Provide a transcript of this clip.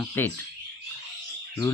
Complete.